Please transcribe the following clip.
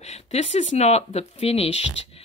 This is not the finished.